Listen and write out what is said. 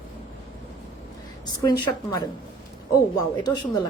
Screenshot মারেন। ও wow, এটাও সুন্দর।